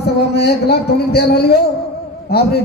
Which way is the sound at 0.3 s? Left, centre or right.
Left.